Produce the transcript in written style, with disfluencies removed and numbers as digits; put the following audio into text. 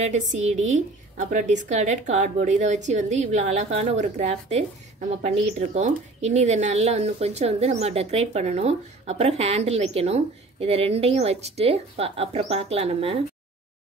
CD அப்புறம் discarded cardboard இதை வச்சு வந்து இவ்வளோ அழகான ஒரு கிராஃப்ட்டு நம்ம பண்ணிக்கிட்டு இருக்கோம். இன்னும் இதை நல்லா இன்னும் கொஞ்சம் வந்து நம்ம டெக்கரேட் பண்ணணும். அப்புறம் ஹேண்டில் வைக்கணும். இதை ரெண்டையும் வச்சுட்டு அப்புறம் பார்க்கலாம் நம்ம.